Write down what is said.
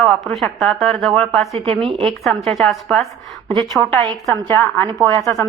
वापरू शकता. तर जवळपास इथे मी 1 चमच्याच्या आसपास, म्हणजे छोटा 1 चमचा आणि पोह्याचा चमचा.